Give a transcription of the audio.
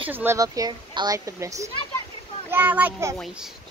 Just live up here. I like the mist. Yeah, I like this. Moist.